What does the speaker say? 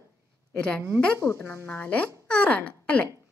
2 കൂട്ടണം 4 6 അല്ലേ?